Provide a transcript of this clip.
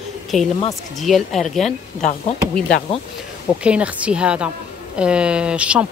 كاين الماسك ديال argan d'argan، huile d'argan، وكاين أختي هذا.